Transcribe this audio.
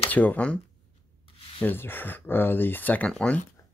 Two of them. Here's the second one.